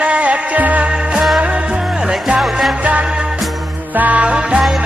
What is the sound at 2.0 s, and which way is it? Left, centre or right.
Music, centre.